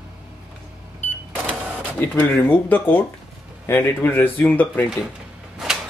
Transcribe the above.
It will remove the code and it will resume the printing.